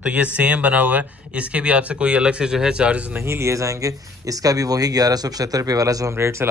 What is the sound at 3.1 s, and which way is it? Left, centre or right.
Speech, right.